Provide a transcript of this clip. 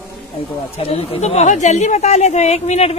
तो अच्छा। तुम तो बहुत जल्दी बता लेते हो, 1 मिनट में।